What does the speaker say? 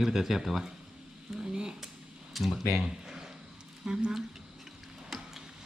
นี่เป็นแต่แซ่บแต่ว่า อร่อยแน่ หนึ่งบักแดง น้ำน้ำ